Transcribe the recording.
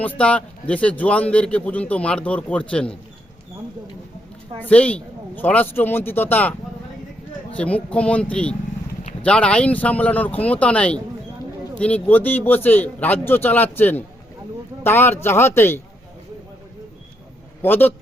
সংস্থা দেশের জওয়ানদেরকে পর্যন্ত মারধর করছেন। সেই স্বরাষ্ট্রমন্ত্রী তথা সে মুখ্যমন্ত্রী, যার আইন সামলানোর ক্ষমতা নাই, তিনি গদি বসে রাজ্য চালাচ্ছেন, তার যাহাতে।